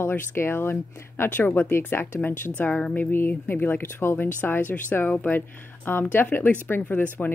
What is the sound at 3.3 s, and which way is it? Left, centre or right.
Speech, left.